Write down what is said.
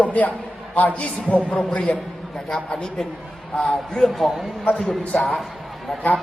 มเนี่ย26 โรงเรียนนะครับ อันนี้เป็น เรื่องของมัธยมศึกษานะครับ